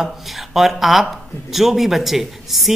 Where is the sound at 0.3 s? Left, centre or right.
Centre.